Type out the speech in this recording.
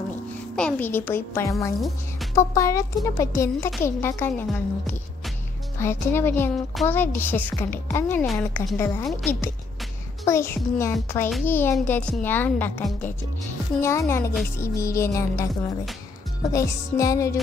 അപ്പോൾ ഞാൻ പീടികയിൽ പോയി പഴം വാങ്ങി. അപ്പോൾ പഴത്തിനെ പറ്റി എന്തൊക്കെ ഉണ്ടാക്കാൻ ഞങ്ങൾ നോക്കി. പഴത്തിനെ പറ്റി ഞങ്ങൾ കുറേ ഡിഷസ് കണ്ട്, അങ്ങനെയാണ് കണ്ടതാണ് ഇത്. അപ്പോൾ ഗൈസ്, ഞാൻ ട്രൈ ചെയ്യാൻ വിചാരിച്ച്, ഞാൻ ഉണ്ടാക്കാൻ വിചാരിച്ച്, ഞാനാണ് ഗൈസ് ഈ വീഡിയോ ഞാൻ ഉണ്ടാക്കുന്നത്. അപ്പോൾ ഗൈസ്, ഞാനൊരു